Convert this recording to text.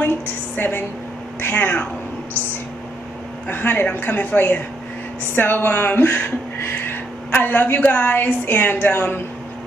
0.7 pounds. 100, I'm coming for you. So I love you guys, and